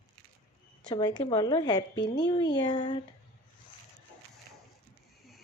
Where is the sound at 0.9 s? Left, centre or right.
Centre.